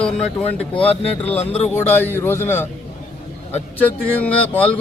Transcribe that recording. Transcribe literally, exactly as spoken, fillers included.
ఉన్నటువంటి కోఆర్డినేటర్లు అందరూ కూడా ఈ రోజున అత్యధికంగా పాల్గొ.